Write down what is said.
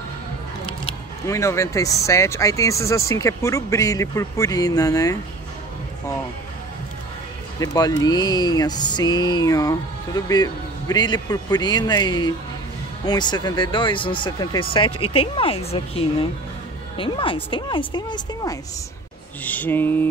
1,97. Aí tem esses assim que é puro brilho, purpurina, né? Ó. De bolinha, assim, ó. Tudo brilho, purpurina e 1,72, 1,77. E tem mais aqui, né? Tem mais, tem mais, tem mais, tem mais. Gente.